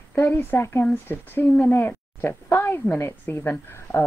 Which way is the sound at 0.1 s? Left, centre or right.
Left.